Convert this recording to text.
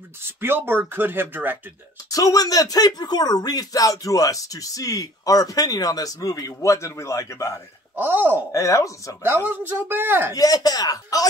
Spielberg could have directed this. So when the tape recorder reached out to us to see our opinion on this movie, what did we like about it? Oh. Hey, that wasn't so bad. That wasn't so bad. Yeah. I